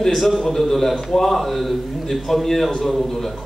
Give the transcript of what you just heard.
Des œuvres de Delacroix, une des premières œuvres de Delacroix.